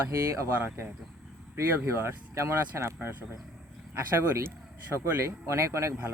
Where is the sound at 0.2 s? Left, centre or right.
Right.